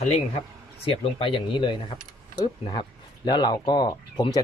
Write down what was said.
คันเร่งนะครับ เสียบลงไปอย่างนี้เลยนะครับปึ๊บนะครับ แล้วเราก็ผมจะ